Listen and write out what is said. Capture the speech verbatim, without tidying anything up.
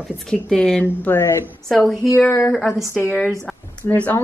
If it's kicked in, but so here are the stairs. And there's only